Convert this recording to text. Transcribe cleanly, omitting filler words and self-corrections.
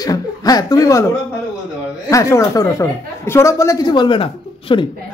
হ্যাঁ তুমি বলো। হ্যাঁ সৌরভ, সৌরভ, সৌরভ, সৌরভ বললে কিছু বলবে না, শুনি।